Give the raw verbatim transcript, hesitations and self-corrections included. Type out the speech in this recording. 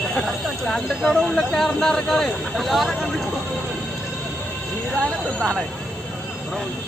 കണ്ടിട്ടോടെ ഉള്ളിൽ കയറണ്ട. എല്ലാരും കണ്ടിട്ടു. തിന്നാണ്.